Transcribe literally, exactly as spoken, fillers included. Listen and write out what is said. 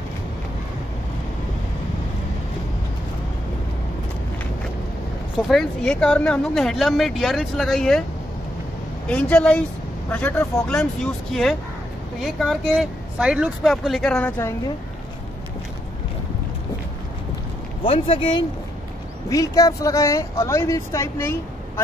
So friends, ये car में हम लोग ने हेडलैम्प में D R else लगाई है, angel eyes projector fog lamps use की है। तो ये कार के साइड लुक्स पे आपको लेकर आना चाहेंगे। Once again wheel caps लगाए हैं, alloy wheels type नहीं।